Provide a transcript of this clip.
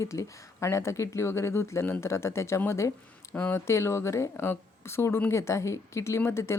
घेतली आणि आता किटली वगैरे धुतल्यानंतर आता त्याच्यामध्ये तेल वगैरे सोडून घेत आहे. किटलीमध्ये तेल.